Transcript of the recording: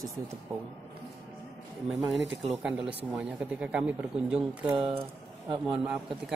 Susu tepung. Memang ini dikeluhkan oleh semuanya. Ketika kami berkunjung ke, mohon maaf, ketika